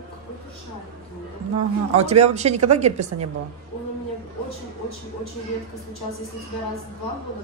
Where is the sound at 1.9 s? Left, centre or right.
Centre.